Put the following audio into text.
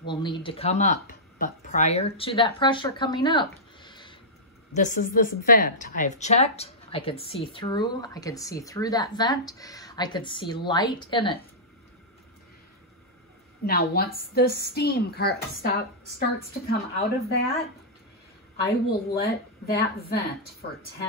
will need to come up. But prior to that pressure coming up, this is this vent. I have checked. I could see through. I could see through that vent. I could see light in it. Now, once the steam starts to come out of that, I will let that vent for 10